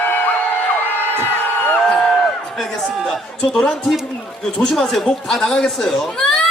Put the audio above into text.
알겠습니다. 저 노란 티 조심하세요. 목 다 나가겠어요.